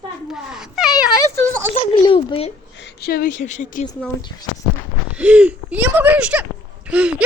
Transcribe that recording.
Ej, ja jestem za gruby, żeby się przecisnąć przez to. Nie mogę jeszcze.